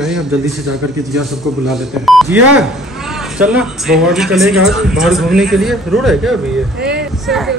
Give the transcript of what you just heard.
अब जल्दी से जाकर के जिया सबको बुला लेते हैं। जिया चलना, बउआ भी चलेगा बाहर घूमने के लिए। रो रहा है क्या अभी ये?